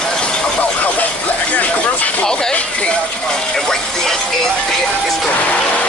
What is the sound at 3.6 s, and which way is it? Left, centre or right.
Music, centre.